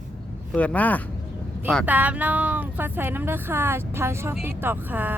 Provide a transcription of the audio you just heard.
เปิดมา ติดตามน้องฟ้าใสน้ำเด้อค่ะ ทางช่อง TikTok ค่ะ